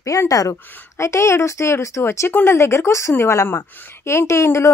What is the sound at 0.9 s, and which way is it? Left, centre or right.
Speech, left.